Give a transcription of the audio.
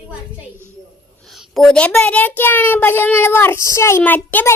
പുതിയ പെരയൊക്കെയാണ്, പക്ഷെ നല്ല വർഷമായി. മറ്റേ.